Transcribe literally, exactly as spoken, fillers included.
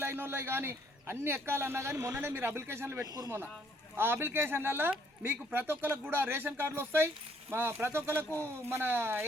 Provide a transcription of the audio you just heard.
అయిన వాళ్ళవి కానీ అన్ని ఎక్కాలన్నా కానీ మొన్ననే మీరు అప్లికేషన్లు పెట్టుకురు మొన్న. ఆ అప్లికేషన్లలో మీకు ప్రతి ఒక్కరికి కూడా రేషన్ కార్డులు వస్తాయి. మా ప్రతి ఒక్కరికి మన.